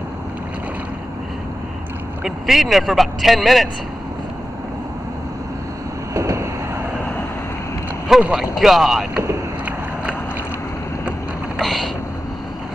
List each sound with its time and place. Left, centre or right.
2.2 s speech: centre
6.1 s vehicle: right
8.2 s speech: centre
11.5 s a sound: centre